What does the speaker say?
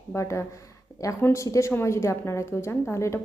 But এখন শীতের সময় যদি আপনারা কেউ যান তাহলে এটা।